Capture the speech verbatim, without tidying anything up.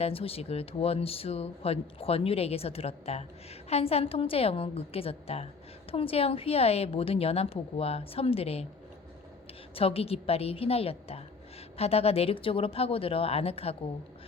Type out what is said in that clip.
소식을 도원수 권, 권율에게서 들었다. 한산 통제영은 으깨졌다. 통제영 휘하의 모든 연안포구와 섬들에 적의 깃발이 휘날렸다. 바다가 내륙 쪽으로 파고들어 아늑하고.